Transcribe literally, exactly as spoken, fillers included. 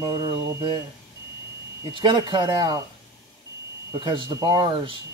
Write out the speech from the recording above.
Motor a little bit. It's gonna cut out because the bars